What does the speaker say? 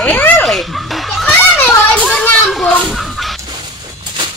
Lele. Kayak mana ya ini biar nyambung?